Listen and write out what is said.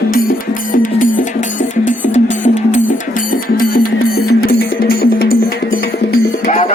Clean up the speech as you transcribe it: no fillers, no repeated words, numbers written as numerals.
बाबा.